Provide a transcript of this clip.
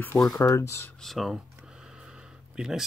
4 cards, so be nice.